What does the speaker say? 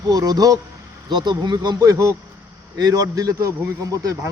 রোধক, যত ভূমিকম্পই হোক এই রড দিলে তো ভূমিকম্পতে।